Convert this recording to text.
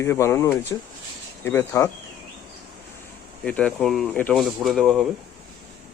বানানো হয়েছে, এবার থাক, এটা এখন এটার মধ্যে ভরে দেওয়া হবে।